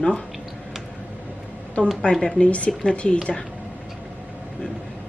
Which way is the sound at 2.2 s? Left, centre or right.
Left.